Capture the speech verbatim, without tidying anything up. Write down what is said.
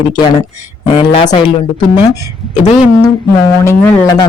ഇരിക്കുകയാണ്. എല്ലാ സൈഡിലും ഉണ്ട്. പിന്നെ ഇത് എന്നും മോർണിംഗ് ഉള്ളതാണ്.